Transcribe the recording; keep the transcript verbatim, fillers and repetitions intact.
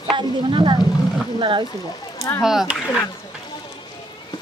হ্যাঁ।